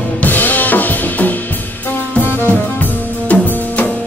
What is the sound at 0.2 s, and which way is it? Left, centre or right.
Drum kit, left.